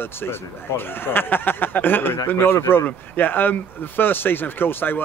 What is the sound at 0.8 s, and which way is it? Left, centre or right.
Speech, left.